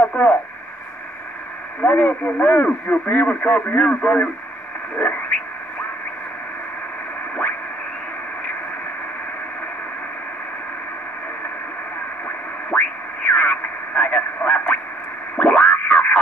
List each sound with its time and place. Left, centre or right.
0.0 s radio: centre
1.8 s speech: left
12.7 s radio: left
15.3 s music: left